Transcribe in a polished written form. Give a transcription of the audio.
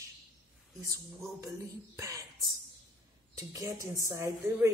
His wobbly pants to get inside the ring.